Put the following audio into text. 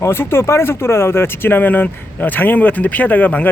빠른 속도로 나오다가 직진하면은 장애물 같은데 피하다가 망가.